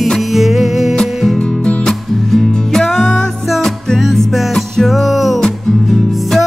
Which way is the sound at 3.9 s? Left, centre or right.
Centre.